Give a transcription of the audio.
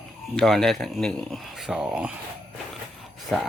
ดอนได้ทั้งหนึ่งสอง สาม